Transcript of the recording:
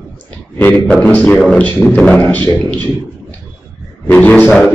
ఈయనకి పద్మశ్రీ అవార్డు వచ్చింది తెలంగాణ స్టేట్ నుంచి. విజయసారథి.